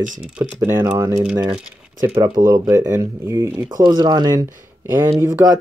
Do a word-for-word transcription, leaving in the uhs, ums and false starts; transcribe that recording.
You put the banana on in there, tip it up a little bit, and you, you close it on in, and you've got